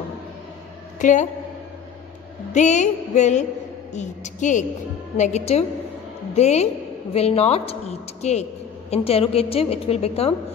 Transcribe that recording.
Clear? They will eat cake. Negative, they will not eat cake. Interrogative, it will become